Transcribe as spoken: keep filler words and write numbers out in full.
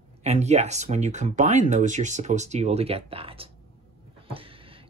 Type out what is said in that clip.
And yes, when you combine those, you're supposed to be able to get that.